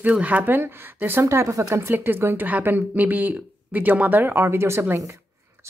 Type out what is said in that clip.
Will happen. There's some type of a conflict is going to happen, maybe with your mother or with your sibling.